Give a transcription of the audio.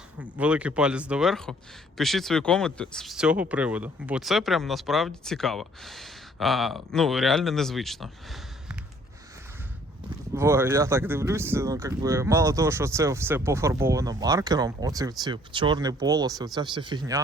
Великий палець доверху. Пишіть свої коменти з цього приводу, бо це прям насправді цікаво. Ну, реально незвично. Бо я так дивлюсь, ну, как би, мало того, що це все пофарбовано маркером, оці ці чорні полоси, оця вся фігня.